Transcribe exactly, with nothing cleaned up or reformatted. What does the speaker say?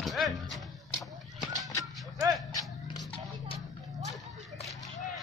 रखा हुआ है।